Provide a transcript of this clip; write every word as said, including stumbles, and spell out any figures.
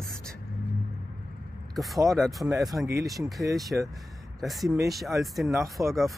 Gefordert von der evangelischen Kirche, dass sie mich als den Nachfolger